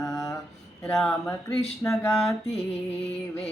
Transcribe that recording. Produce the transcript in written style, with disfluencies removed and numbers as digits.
रामकृष्ण गाती.